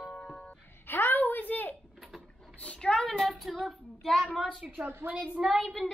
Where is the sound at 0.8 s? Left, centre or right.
Left.